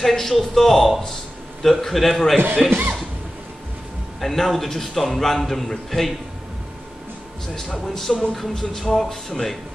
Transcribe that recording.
Potential thoughts that could ever exist, and now they're just on random repeat. So it's like when someone comes and talks to me,